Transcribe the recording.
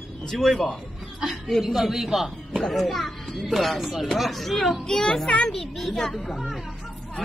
你去喂吧。你敢喂吧？是哦。你们三 BB 的。